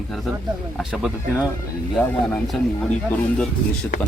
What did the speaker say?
खरं तर अशा पद्धतीनं या वाहनांच्या निवडी करून जर निश्चितपणे.